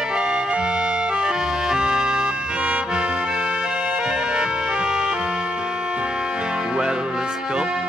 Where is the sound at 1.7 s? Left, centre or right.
Centre.